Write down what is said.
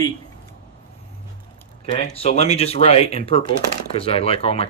Okay, so let me just write in purple, because I like all my